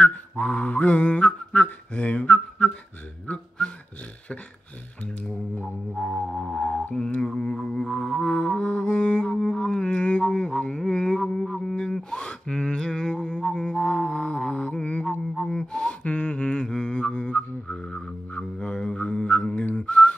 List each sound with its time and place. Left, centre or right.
0.0 s mantra: left
3.3 s speech: left
5.9 s music: centre
7.2 s didgeridoo: centre
7.7 s music: centre
9.3 s a sound: centre
10.8 s music: centre
11.7 s a sound: centre
12.8 s humming: centre
13.4 s mantra: centre
15.3 s gasp: centre
15.7 s a sound: left
17.6 s music: centre